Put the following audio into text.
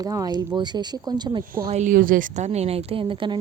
Oil పోసేసి కొంచెం ఎక్కువ ఆయిల్ యూజ్ చేస్తాను నేనైతే, ఎందుకనంటే.